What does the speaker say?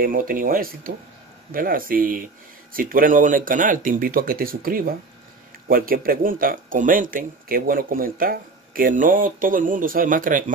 Hemos tenido éxito, ¿verdad? Si tú eres nuevo en el canal, te invito a que te suscribas. Cualquier pregunta, comenten, que es bueno comentar, que no todo el mundo sabe